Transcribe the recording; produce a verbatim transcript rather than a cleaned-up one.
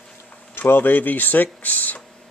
twelve A V six.